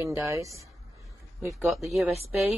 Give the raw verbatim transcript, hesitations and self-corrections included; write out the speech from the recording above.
Windows. We've got the U S B.